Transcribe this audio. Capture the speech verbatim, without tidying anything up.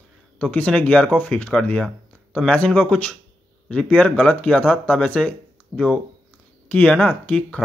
तो किसी ने गियर को फिक्स कर दिया। तो मशीन को कुछ रिपेयर गलत किया था, तब ऐसे जो की है ना, की खराब।